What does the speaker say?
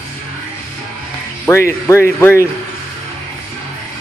Breathe, breathe, breathe.